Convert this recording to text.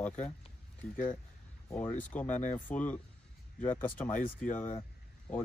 है, ठीक है, और इसको मैंने फुल जो है कस्टमाइज़ किया हुआ है। और।